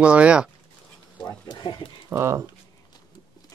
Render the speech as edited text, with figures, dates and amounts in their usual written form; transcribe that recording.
Này à?